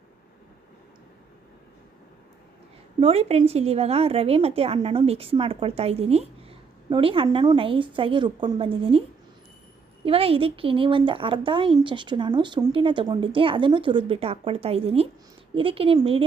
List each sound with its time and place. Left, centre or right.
3.0 s speech: right